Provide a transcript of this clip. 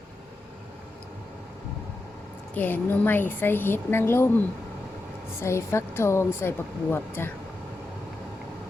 แกงหน่อไม้ใส่เห็ดนางรม ใส่ฟักทองใส่บักบวบจ้ะ